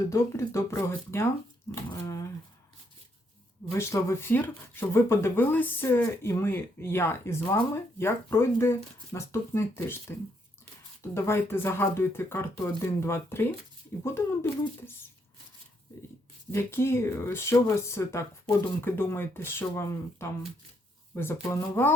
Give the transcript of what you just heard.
Добрі, доброго дня. Вийшла в ефір, щоб ви подивились, і ми, я і з вами, як пройде наступний тиждень. То давайте загадуйте карту 1, 2, 3 і будемо дивитись. Що вас так в подумки думаєте, що вам там ви запланували.